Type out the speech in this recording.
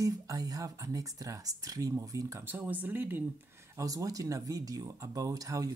If I have an extra stream of income. So I was watching a video about how you